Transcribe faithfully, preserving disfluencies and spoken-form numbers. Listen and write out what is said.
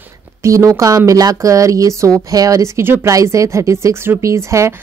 तीनों का मिलाकर ये सोप है और इसकी जो प्राइस है thirty six rupees है।